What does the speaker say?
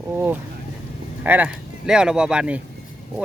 โอ้ ใครล่ะแล้วเราบ่บานนี่โอ้